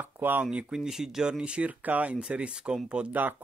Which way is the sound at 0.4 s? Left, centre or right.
Right.